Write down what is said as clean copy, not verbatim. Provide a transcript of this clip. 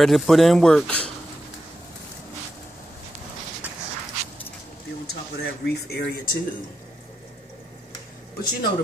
Ready to put in work. Be on top of that reef area too. But you know the